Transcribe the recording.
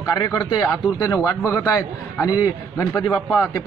कार्यकर्ते आतुरतेने वाट बघत आहेत आणि गणपती बाप्पा ते.